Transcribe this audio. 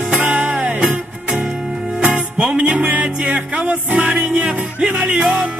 Вспомним мы о тех, кого с нами нет, и нальем.